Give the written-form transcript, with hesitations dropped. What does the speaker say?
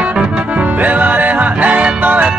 Pévare ha'e tove.